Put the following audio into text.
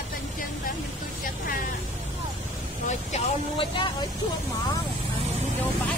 តែអញ្ចឹងតែខ្ញុំទូចិត្តថាឲ្យចោលលួចឲ្យជួបហ្មងយកបាយ។